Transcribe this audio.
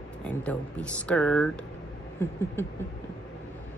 And don't be scared.